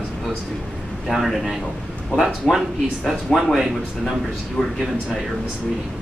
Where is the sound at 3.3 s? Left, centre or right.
Centre.